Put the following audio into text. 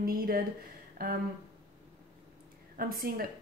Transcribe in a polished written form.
Needed. I'm seeing that